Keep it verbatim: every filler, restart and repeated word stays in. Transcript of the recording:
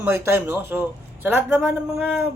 May time, no? So, sa lahat naman ng mga